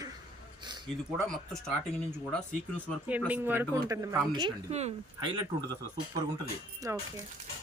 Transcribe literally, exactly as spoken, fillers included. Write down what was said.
ఇది కూడా మొత్తం స్టార్టింగ్ నుంచి కూడా sequence work Ending వరకు ఉంటుంది మనకి. కాంబినేషన్ అండి. హైలైట్ ఉంటుంది అసలు, సూపర్ గా ఉంటుంది. ఓకే.